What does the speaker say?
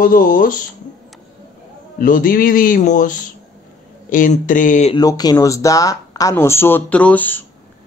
2 lo dividimos entre lo que nos da a nosotros.